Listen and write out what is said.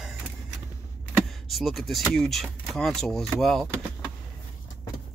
Let's look at this huge console as well.